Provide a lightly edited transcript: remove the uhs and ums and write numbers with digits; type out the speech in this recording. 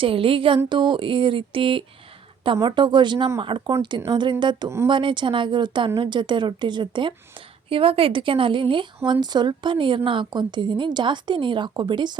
ಚಳಿಗಂತೂ ಈ ರೀತಿ ಟೊಮೊಟೊ ಗೊಜ್ಜನ್ನ ಮಾಡ್ಕೊಂಡು ತಿನ್ನೋದ್ರಿಂದ ತುಂಬಾ ಚೆನ್ನಾಗಿರುತ್ತೆ ಅನ್ನದ ಜೊತೆ, ರೊಟ್ಟಿ ಜೊತೆ. ಇವಾಗ ಇದಕ್ಕೆ ನಾನಿಲ್ಲಿ ಒಂದು ಸ್ವಲ್ಪ ನೀರನ್ನ ಹಾಕ್ಕೊತಿದ್ದೀನಿ. ಜಾಸ್ತಿ ನೀರು ಹಾಕ್ಕೋಬೇಡಿ.